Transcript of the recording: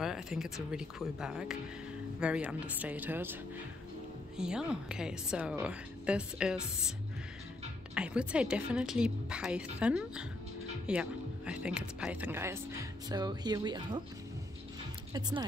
I think it's a really cool bag, very understated. Yeah, okay, so this is, I would say definitely Python. Yeah, I think it's Python, guys. So here we are. It's nice.